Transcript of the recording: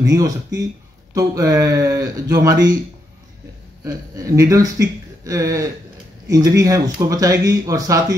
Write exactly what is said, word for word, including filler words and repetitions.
नहीं हो सकती, तो जो हमारी needle stick injury है उसको बचाएगी और साथ ही।